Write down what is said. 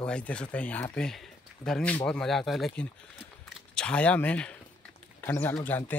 तो गाइस देख सकते हैं यहाँ पे गर्मी में बहुत मज़ा आता है, लेकिन छाया में ठंड में आप लोग जानते हैं।